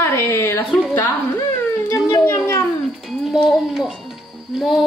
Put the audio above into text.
La frutta? Gnam gnam gnam gnam. Mo, mo, mo.